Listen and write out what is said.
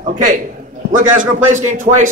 Okay, look, guys, we're going to play this game twice.